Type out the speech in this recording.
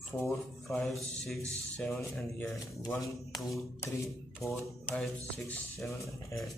4 5 6 7 and 8. 1 2 3 4 5 6 7 8.